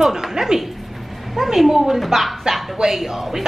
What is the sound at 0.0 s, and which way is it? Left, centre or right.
Speech, centre.